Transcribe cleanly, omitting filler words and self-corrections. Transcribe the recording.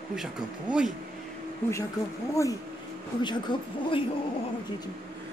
Who's a good boy? Who's a good boy? Who's a good boy? Oh, did you?